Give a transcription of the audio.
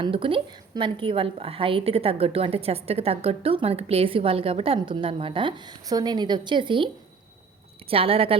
అందుకని మనకి వాళ్ళ హైట్కి తగ్గట్టు, అంటే చెస్ట్కి తగ్గట్టు మనకి ప్లేస్ ఇవ్వాలి కాబట్టి అంత ఉందన్నమాట. సో నేను ఇది వచ్చేసి చాలా రకాల.